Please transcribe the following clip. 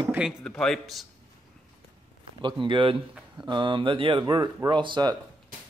Painted the pipes, looking good. Yeah, we're all set.